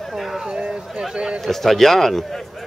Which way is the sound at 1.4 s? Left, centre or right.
Centre.